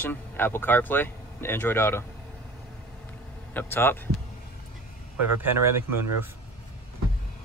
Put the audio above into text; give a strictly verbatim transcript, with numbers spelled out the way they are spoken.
Apple CarPlay, and Android Auto. Up top, we have our panoramic moonroof.